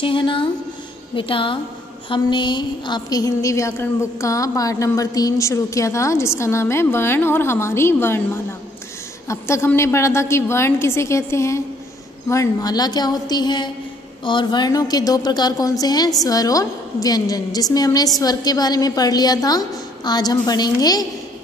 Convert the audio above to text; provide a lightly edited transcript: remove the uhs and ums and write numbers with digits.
है ना बेटा, हमने आपके हिंदी व्याकरण बुक का पार्ट नंबर 3 शुरू किया था, जिसका नाम है वर्ण और हमारी वर्णमाला। अब तक हमने पढ़ा था कि वर्ण किसे कहते हैं, वर्णमाला क्या होती है और वर्णों के दो प्रकार कौन से हैं, स्वर और व्यंजन, जिसमें हमने स्वर के बारे में पढ़ लिया था। आज हम पढ़ेंगे।